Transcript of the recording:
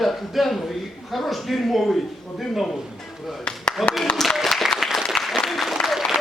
Порядку денного і хорош дерьмо вить один на одного. Один.